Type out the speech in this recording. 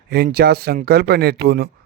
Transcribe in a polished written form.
यांच्या संकल्पनेतून.